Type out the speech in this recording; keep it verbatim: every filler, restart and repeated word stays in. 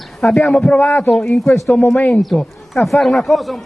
Abbiamo provato in questo momento a fare una cosa un